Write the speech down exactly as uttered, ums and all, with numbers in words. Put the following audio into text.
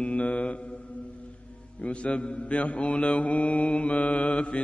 يسبح له ما في.